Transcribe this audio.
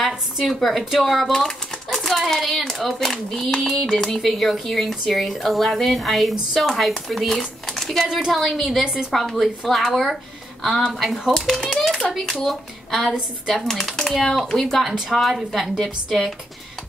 That's super adorable. Let's go ahead and open the Disney Figural Keyring Series 11. I am so hyped for these. You guys were telling me this is probably Flower. I'm hoping it is. That'd be cool. This is definitely Cleo. We've gotten Todd. We've gotten Dipstick.